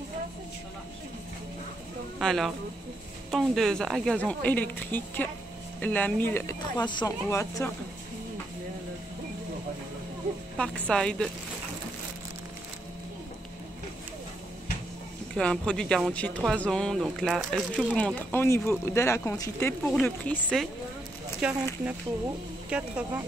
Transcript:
Alors, tondeuse à gazon électrique, la 1300 watts, Parkside. Donc, un produit garanti 3 ans. Donc là, je vous montre au niveau de la quantité. Pour le prix, c'est 49,90 €.